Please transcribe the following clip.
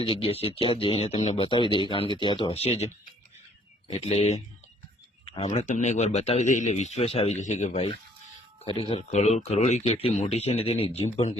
જગ્યા છે ત્યાં જઈને તમને બતાવી દઈએ, કારણ કે ત્યાં તો હશે જ. એટલે આપણે તમને એકવાર બતાવી દઈએ એટલે વિશ્વાસ આવી જશે કે ભાઈ, ખરેખર ખરોળી કેટલી મોટી છે ને તેની જીભ પણ.